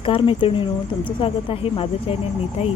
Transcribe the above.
नमस्कार मैत्रिणींनो, तुमचं स्वागत आहे माझं चॅनल नीता.